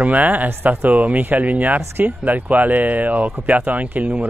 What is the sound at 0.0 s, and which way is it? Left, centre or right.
Speech, right.